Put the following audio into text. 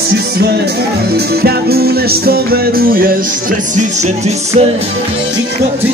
Si sve, kad u nešto veruješ, desit će ti se i ko ti.